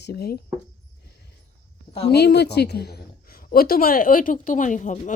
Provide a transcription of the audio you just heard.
ভাই। মিম হচ্ছে ওই তোমার ওইটুক তোমারই হবে।